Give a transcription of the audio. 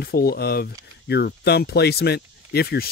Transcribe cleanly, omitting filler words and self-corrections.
Mindful of your thumb placement. If you're